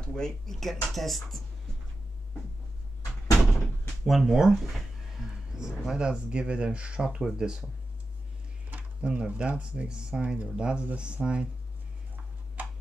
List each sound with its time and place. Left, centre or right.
0.0 s speech: centre
4.0 s speech: centre
12.6 s a sound: right